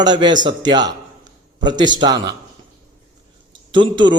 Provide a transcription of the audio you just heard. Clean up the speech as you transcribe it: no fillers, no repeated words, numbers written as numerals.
ಕನ್ನಡವೇ ಸತ್ಯ ಪ್ರತಿಷ್ಠಾನ, ತುಂತುರು.